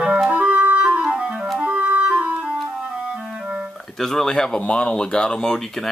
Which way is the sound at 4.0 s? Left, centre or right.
Centre.